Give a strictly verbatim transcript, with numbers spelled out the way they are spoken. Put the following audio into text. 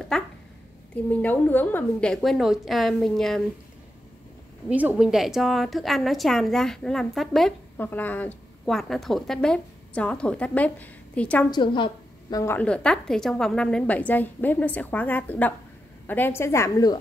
Tắt thì mình nấu nướng mà mình để quên nồi, à, mình à, ví dụ mình để cho thức ăn nó tràn ra, nó làm tắt bếp, hoặc là quạt nó thổi tắt bếp, gió thổi tắt bếp, thì trong trường hợp mà ngọn lửa tắt thì trong vòng năm đến bảy giây bếp nó sẽ khóa ga tự động. Ở đây em sẽ giảm lửa.